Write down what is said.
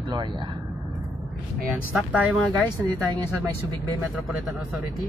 Gloria. Ayan, stop tayo mga guys. Nandito tayo ngayon sa may Subic Bay Metropolitan Authority.